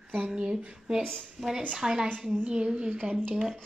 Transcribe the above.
Then when it's highlighted new, you can do it.